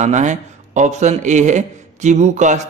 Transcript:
है। Option A है चिबुकास।